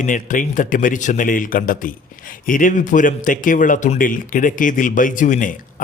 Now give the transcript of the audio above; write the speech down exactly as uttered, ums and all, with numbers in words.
Train തട്ടി മരിച്ച നിലയിൽ കണ്ടെത്തി. ഇരവിപുരം തെക്കേവിള തുണ്ടിൽ കിഴക്കേതിൽ ബൈജുവിനെ.